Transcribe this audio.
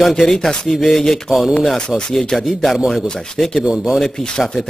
جان کری تصویب یک قانون اساسی جدید در ماه گذشته که به عنوان پیشرفت.